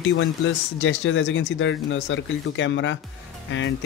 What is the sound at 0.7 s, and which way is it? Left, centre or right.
Speech, left.